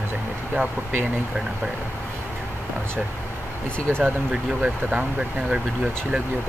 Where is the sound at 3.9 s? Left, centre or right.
Right.